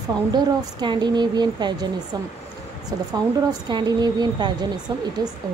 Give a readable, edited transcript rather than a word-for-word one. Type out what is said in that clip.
Founder of Scandinavian paganism. So the founder of Scandinavian paganism, it is